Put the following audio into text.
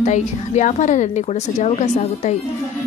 వ్యాపారాలన్నీ కూడా సజావుగా సాగుతాయి.